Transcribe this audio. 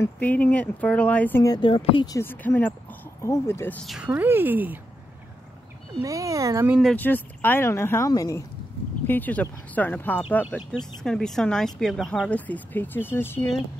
Feeding it and fertilizing it. There are peaches coming up all over this tree. Man, I mean, they're just, I don't know how many peaches are starting to pop up, but this is going to be so nice to be able to harvest these peaches this year.